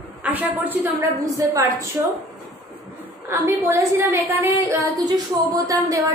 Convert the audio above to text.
আশা করছি তোমরা বুঝতে পারছো। আমি বলেছিলাম এখানে কিছু শো বোতাম দেওয়ার।